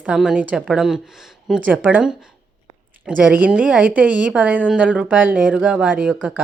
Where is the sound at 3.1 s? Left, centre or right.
Right.